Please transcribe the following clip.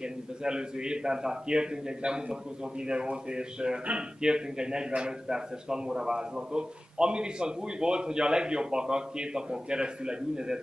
Mint az előző évben, tehát kértünk egy bemutatkozó videót, és kértünk egy 45 perces tanóravázlatot. Ami viszont új volt, hogy a legjobbakat két napon keresztül egy úgynevezett